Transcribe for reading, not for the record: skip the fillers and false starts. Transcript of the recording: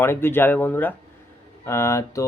অনেক দূর যাবে বন্ধুরা। তো।